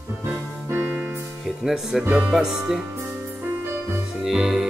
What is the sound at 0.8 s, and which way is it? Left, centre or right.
Music, right.